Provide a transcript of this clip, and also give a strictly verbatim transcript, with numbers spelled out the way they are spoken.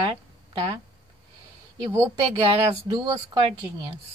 Tá? E vou pegar as duas cordinhas.